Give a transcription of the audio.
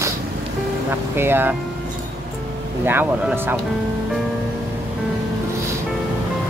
Lắp cái gáo vào nữa là xong.